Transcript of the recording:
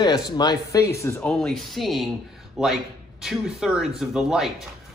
This, my face is only seeing like 2/3 of the light.